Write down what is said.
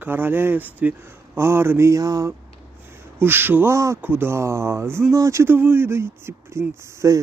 Королевстве армия ушла куда, значит, выдайте принцессу.